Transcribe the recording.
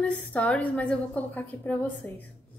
Nos stories, mas eu vou colocar aqui pra vocês.